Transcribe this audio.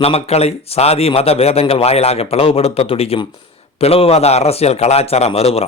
மக்களை சாதி மத பேதங்கள் வாயிலாக பிளவுபடுத்த துடிக்கும் பிளவுவாத அரசியல் கலாச்சாரம் மறுபுறம்.